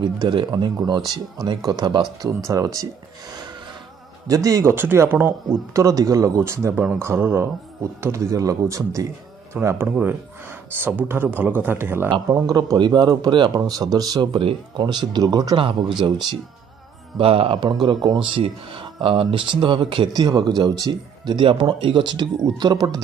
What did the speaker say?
ବିଦ୍ୟାରେ ଅନେକ ଗୁଣ ଅଛି, ଅନେକ କଥା ବାସ୍ତୁ ଅନୁସାରେ ଅଛି। ଯଦି ଏଇ ଗଛଟି ଆପଣ ଉତ୍ତର ଦିଗରେ ଲଗାଉଛନ୍ତି, ଆପଣ ଘରର ଉତ୍ତର ଦିଗରେ ଲଗାଉଛନ୍ତି, ତେଣୁ ଆପଣଙ୍କର ସବୁଠାରୁ ଭଲ କଥାଟି ହେଲା, ଆପଣଙ୍କର ପରିବାର ଉପରେ, ଆପଣଙ୍କ ସଦସ୍ୟ ଉପରେ କୌଣସି ଦୁର୍ଘଟଣା ହେବାକୁ ଯାଉଛି ବା ଆପଣଙ୍କର କୌଣସି ନିଶ୍ଚିନ୍ତ ଭାବେ କ୍ଷତି ହେବାକୁ ଯାଉଛି, ଯଦି ଆପଣ ଏଇ ଗଛଟିକୁ ଉତ୍ତର ପଟେ।